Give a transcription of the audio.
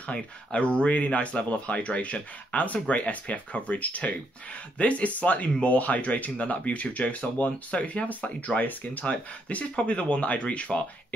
A really nice level of hydration and some great SPF coverage too. This is slightly more hydrating than that Beauty of Joseon one, so if you have a slightly drier skin type, this is probably the one that I'd reach for.